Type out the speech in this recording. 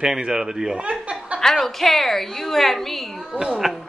Panties out of the deal. I don't care. You had me. Ooh.